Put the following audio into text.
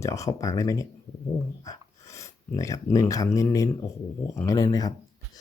จะเอาเข้าปากได้ไหมเนี่ยโอ้โห นะครับหนึ่งคำเน้นๆโอ้โหเอางั้นเลยนะครับ